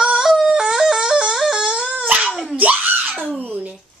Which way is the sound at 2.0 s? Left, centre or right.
Right.